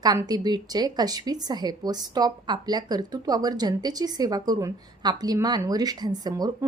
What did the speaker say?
कामती बीटचे कश्वीत साहेब व स्टॉप आपल्या कर्तृत्वावर जनतेची सेवा करून आपली मान वरिष्ठांसमोर.